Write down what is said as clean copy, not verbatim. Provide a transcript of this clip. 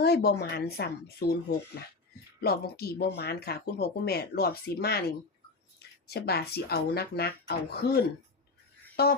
ยบ่หมานซ้ำ06นะ รอบเมื่อกี้บ่หมานค่ะ คุณพ่อคุณแม่รอบสิมานี่ ฉบาสิเอานักๆเอาขึ้น ต่อ